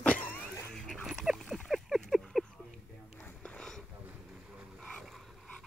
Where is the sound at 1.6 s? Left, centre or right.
Centre.